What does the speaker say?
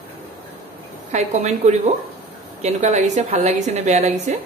খাই কমেণ্ট কৰিব কেনেকুৱা লাগিছে, ভাল লাগিছে নে বেয়া লাগিছে।